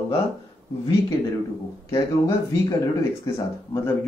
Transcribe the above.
V के derivative को क्या करूंगा, v का डेरिवेटिव x के साथ, मतलब।